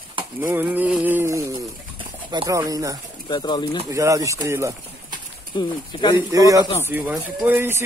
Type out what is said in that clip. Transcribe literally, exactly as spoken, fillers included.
No, em Petrolina. Petrolina. O Geraldo Estrela. Hum, eu, eu e Elton Silva, a gente ficou em